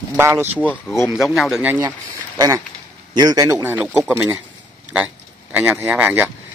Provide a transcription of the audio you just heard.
Bao lô xua gồm giống nhau được nha anh em. Đây này, như cái nụ này, nụ cúc của mình này. Đây, anh em thấy giá vàng chưa?